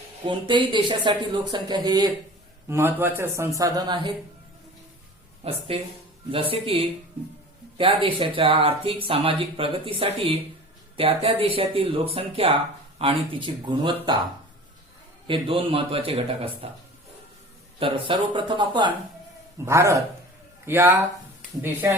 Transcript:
कोणत्याही देशासाठी लोकसंख्या हे एक महत्वाचे संसाधन आहे असते. जसे की त्या देशाच्या आर्थिक, सामाजिक प्रगतीसाठी त्या त्या देशातील लोकसंख्या आणि तिची गुणवत्ता हे दोन महत्वाचे घटक असतात. तर सर्वप्रथम आपण भारत या देशा.